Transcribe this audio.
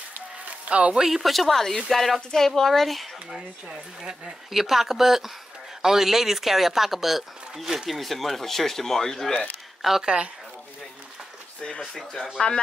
Oh, where you put your wallet? You got it off the table already? Yeah, child, he got that. Your pocketbook? Only ladies carry a pocketbook. You just give me some money for church tomorrow. You do that. Okay. Save my seat. I'm